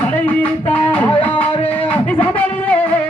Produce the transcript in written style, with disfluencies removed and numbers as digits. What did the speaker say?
தடை வீரித்தார். தாயாரே. சாம்பாலியே.